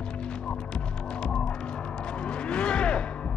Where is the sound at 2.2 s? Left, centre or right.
Left.